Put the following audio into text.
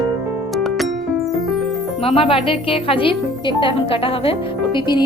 মামার birthday cake হাজির, কেকটা এখন কাটা হবে। ওর পিপি।